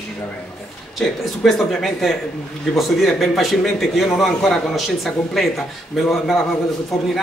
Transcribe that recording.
Certo, e su questo ovviamente vi posso dire ben facilmente che io non ho ancora conoscenza completa, me la fornirà.